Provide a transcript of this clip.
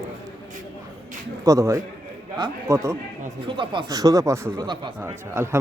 কত ভাই? হ্যাঁ? কত? সোজা 5,000। সোজা 5,000। সোজা 5,000। আচ্ছা, আলহামদুলিল্লাহ।